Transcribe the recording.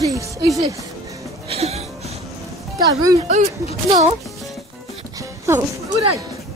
Who's this? Gav, who, no. Oh. Who are they?